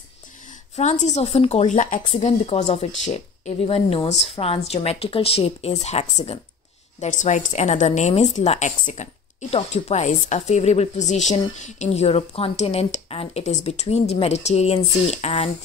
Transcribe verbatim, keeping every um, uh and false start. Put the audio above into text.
France is often called La Hexagone because of its shape. Everyone knows France's geometrical shape is hexagon. That's why its another name is La Hexagone. It occupies a favorable position in Europe continent and it is between the Mediterranean Sea and